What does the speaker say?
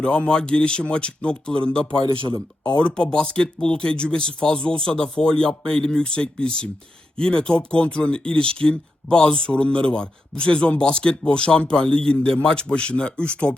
Ama gelişim açık noktalarında paylaşalım. Avrupa basketbolu tecrübesi fazla olsa da faul yapma eğilimi yüksek bir isim. Yine top kontrolüne ilişkin bazı sorunları var. Bu sezon Basketbol Şampiyon Ligi'nde maç başına 3 top